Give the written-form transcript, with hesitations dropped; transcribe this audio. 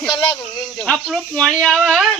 કલાક ઊંઘીને જવું. આપણું પાણી આવે હે.